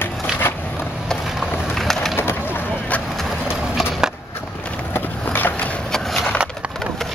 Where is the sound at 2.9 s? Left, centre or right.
Left.